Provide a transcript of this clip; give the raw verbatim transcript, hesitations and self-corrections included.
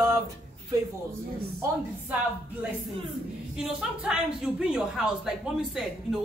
Favors, undeserved blessings. You know, sometimes you'll be in your house, like mommy said, you know.